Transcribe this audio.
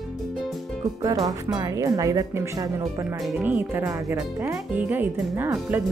Cooker of ಮಾಡಿ ಒಂದು 5-10 ನಿಮಿಷ ಆದಮೇಲೆ ಓಪನ್ ಮಾಡಿದ್ದೀನಿ. ಈ ಥರ ಆಗಿರುತ್ತೆ. ಈಗ ಇದನ್ನು ಹಪ್ಳದ.